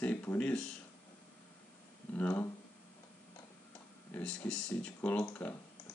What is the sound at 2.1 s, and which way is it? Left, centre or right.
Speech, left.